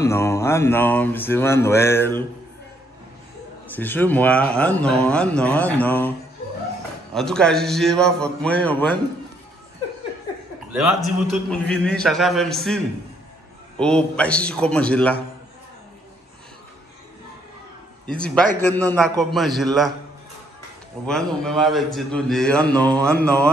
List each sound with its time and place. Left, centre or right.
0.0 s speech: centre
3.7 s a man's voice: centre
7.2 s a man's voice: centre
10.7 s a man's voice: centre
18.0 s a man's voice: centre
21.0 s a man's voice: centre